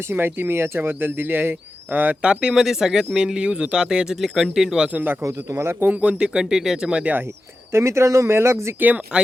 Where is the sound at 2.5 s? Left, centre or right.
Centre.